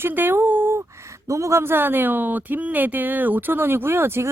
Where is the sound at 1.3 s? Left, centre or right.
Right.